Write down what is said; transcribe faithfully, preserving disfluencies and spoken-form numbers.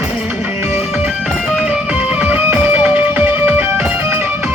(no speech)